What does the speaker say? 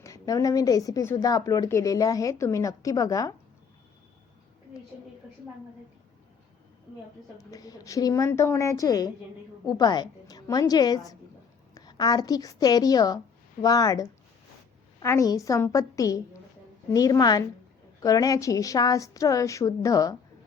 नवनवीन रेसिपीसुद्धा अपलोड केलेल्या आहेत, तुम्ही नक्की बघा. श्रीमंत होण्याचे उपाय म्हणजेच आर्थिक स्थैर्य, वाढ आणि संपत्ती निर्माण करण्याची शास्त्रशुद्ध.